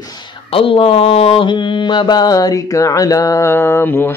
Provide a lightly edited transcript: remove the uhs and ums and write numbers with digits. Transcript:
اللهم بارك على.